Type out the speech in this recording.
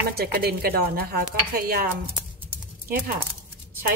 มันจะกระเด็นกระดอนนะคะ ก็พยายาม เนี่ยค่ะ ใช้